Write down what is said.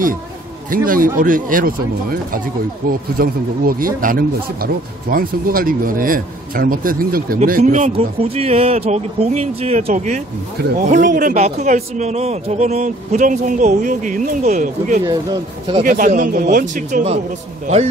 굉장히 어려운 애로점을 가지고 있고 부정선거 의혹이 나는 것이 바로 중앙선거관리위원회의 잘못된 행정 때문에 분명 그 고지에 저기 봉인지에 저기 홀로그램 마크가 있으면은 저거는 부정선거 의혹이 있는 거예요. 그게 맞는 거예요. 원칙적으로 그렇습니다.